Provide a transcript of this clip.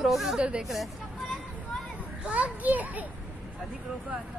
Crow भी उधर देख रहा है।